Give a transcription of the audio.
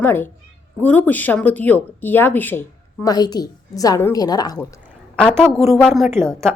प्रमाणे गुरुपुष्यामृत योग याविषयी माहिती जाणून घेणार आहोत. आता गुरुवार म्हटलं तर.